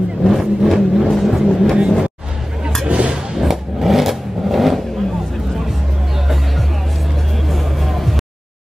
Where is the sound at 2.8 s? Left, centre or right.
Right.